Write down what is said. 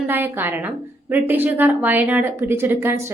ഉണ്ടായ കാരണം ബ്രിട്ടീഷുകാർ വയനാട് പിടിച്ചെടുക്കാൻ.